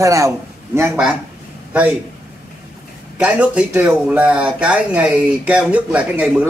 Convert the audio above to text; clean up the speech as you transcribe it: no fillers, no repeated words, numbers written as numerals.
Thế nào nha các bạn? Thì cái nước thủy triều là cái ngày cao nhất là cái ngày 15.